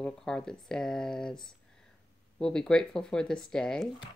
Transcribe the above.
Little card that says, "We'll be grateful for this day."